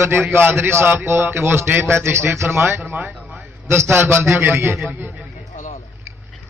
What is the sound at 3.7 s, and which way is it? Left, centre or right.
A man's voice, right.